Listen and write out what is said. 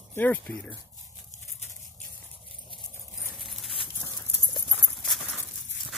There's Peter.